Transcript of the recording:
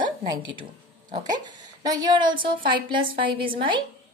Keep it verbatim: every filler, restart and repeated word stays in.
ninety-two. Okay. Now here also five plus five is my